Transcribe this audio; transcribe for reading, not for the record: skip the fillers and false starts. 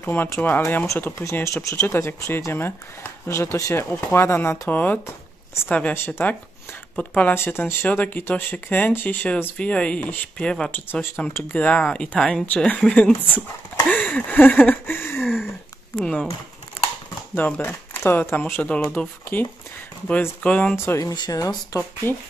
Tłumaczyła, ale ja muszę to później jeszcze przeczytać, jak przyjedziemy, że to się układa na tort, stawia się tak, podpala się ten środek i to się kręci, się rozwija i śpiewa, czy coś tam, czy gra i tańczy, więc no. Dobra, to tam muszę do lodówki, bo jest gorąco i mi się roztopi.